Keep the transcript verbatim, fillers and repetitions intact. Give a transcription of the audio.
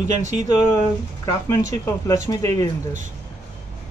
You can see the craftsmanship of Lakshmi Devi in this.